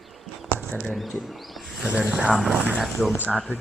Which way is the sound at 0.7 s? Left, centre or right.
Left.